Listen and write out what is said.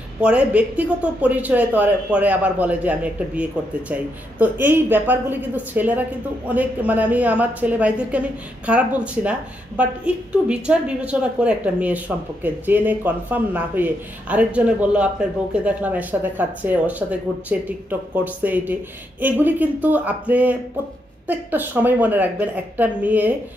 পরে ব্যক্তিগত পরিচয়ে পরে আবার বলে যে আমি একটা বিয়ে করতে চাই। তো এই ব্যাপারগুলি কিন্তু ছেলেরা কিন্তু অনেক, মানে আমি আমার ছেলে ভাইদেরকে আমি খারাপ বলছি না, বাট একটু বিচার বিবেচনা করে একটা মেয়ের সম্পর্কে জেনে কনফার্ম না হয়ে আরেকজনে বললো আপনার বউকে দেখলাম এর সাথে খাচ্ছে, ওর সাথে ঘুরছে, টিকটক করছে, এগুলি কিন্তু আপনি প্রত্যেকটা সময় মনে রাখবেন, একটা মেয়ে।